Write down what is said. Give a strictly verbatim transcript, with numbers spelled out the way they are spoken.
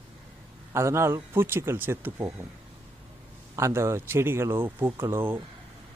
அதனால் பூச்சிகள் செத்து போகும். அந்த செடிகளோ பூக்களோ.